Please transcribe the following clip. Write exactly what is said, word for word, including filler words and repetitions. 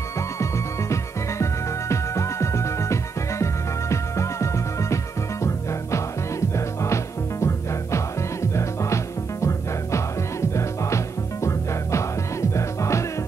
(no speech)